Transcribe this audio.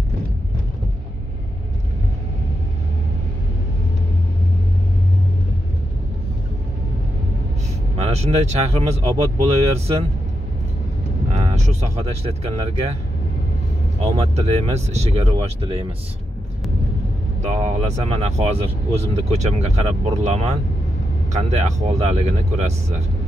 Mana shunday shahrimiz obod bo'laversin. Shu sohada ishlayotganlarga omad tilaymiz, ishiga rivoj tilaymiz. Xudo xohlasa mana hozir o'zimni ko'chamga qarab burilaman, qanday ahvoldaligini ko'rasizlar.